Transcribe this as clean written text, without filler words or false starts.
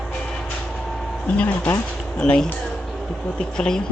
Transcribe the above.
Ina ka alay. Putik pala yun.